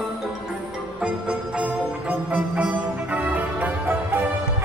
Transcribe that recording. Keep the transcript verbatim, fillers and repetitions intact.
(no speech)